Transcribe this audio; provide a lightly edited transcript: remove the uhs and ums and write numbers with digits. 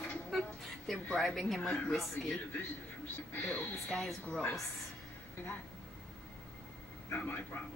They're bribing him with whiskey. Ew, this guy is gross. That. Not my problem.